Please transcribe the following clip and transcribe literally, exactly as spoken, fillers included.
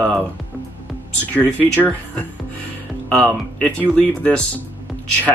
Uh, security feature. Um, if you leave this checked,